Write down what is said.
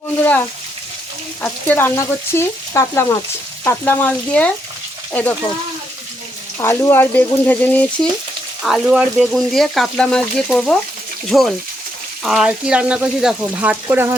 বন্ধুরা, আজকে রান্না করছি কাতলা মাছ। কাতলা মাছ দিয়ে এই দেখো আলু আর বেগুন ভেজে নিয়েছি। আলু আর বেগুন দিয়ে কাতলা মাছ দিয়ে করব ঝোল। আর কি রান্না করছি দেখো, ভাত করে।